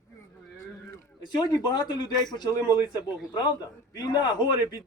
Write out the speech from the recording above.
Сьогодні багато людей почали молитися Богу, правда? Війна, горе, біда.